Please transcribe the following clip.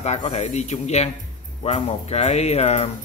Ta có thể đi trung gian qua một cái.